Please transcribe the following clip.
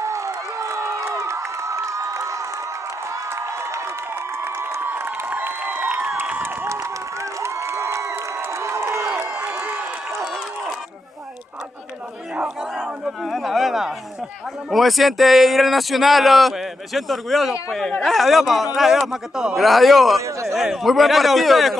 ¿Cómo se siente ir al Nacional? Pues, me siento orgulloso, pues. Gracias a Dios, gracias a Dios más que todo. Gracias a Dios. Muy buen partido.